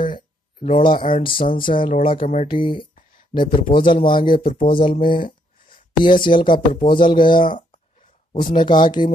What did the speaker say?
Lodha and sons हैं। Lodha committee ने proposal मांगे। प्रपोजल में PACL का प्रपोजल गया। उसने कहा कि।